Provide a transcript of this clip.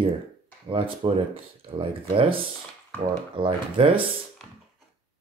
Here, let's put it like this or like this.